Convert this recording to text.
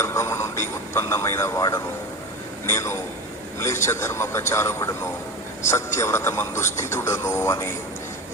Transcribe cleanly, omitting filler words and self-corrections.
గర్భము నుండి ఉత్పన్నమైన వాడను. నేను మ్లేచ్ఛ ధర్మ ప్రచారకుడను, సత్యవ్రతమందు స్థితుడను అని.